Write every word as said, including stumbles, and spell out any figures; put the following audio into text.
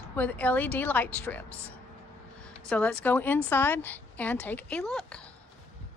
with L E D light strips. So let's go inside and take a look.